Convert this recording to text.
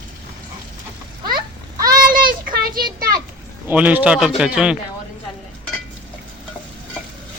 Orange खायचे ताट. Orange starter खायचे होय? ऑरेंज आणलंय.